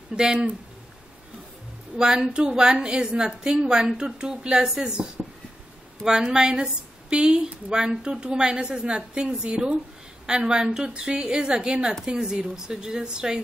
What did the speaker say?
Then 1 to 1 is nothing, 1 to 2 plus is 1 minus p, 1 to 2 minus is nothing, 0, and 1 to 3 is again nothing, 0. So you just write.